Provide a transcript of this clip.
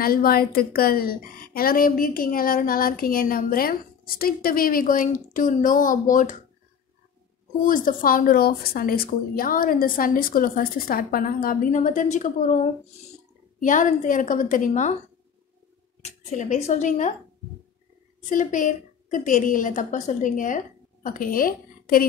நல்வாழ்த்துக்கள். எல்லோரும் எப்படி இருக்கீங்க? எல்லோரும் நல்லா இருக்கீங்கன்னு நம்புகிறேன். Straight away we going to know about who is the founder of Sunday school. யார் இந்த சண்டே ஸ்கூலை ஃபஸ்ட்டு ஸ்டார்ட் பண்ணாங்க அப்படின்னு நம்ம தெரிஞ்சுக்க போகிறோம். யாருன்னு யாருக்காவது தெரியுமா? சில பேர் சொல்கிறீங்க, சில பேருக்கு தெரியல, தப்பாக சொல்கிறீங்க. ஓகே, தெரியல.